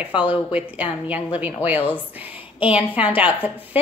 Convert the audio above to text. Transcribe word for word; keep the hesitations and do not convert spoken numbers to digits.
I follow with um, Young Living Oils, and found out that